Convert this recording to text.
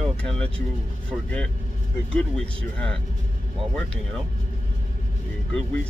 Can let you forget the good weeks you had while working, you know? The good weeks.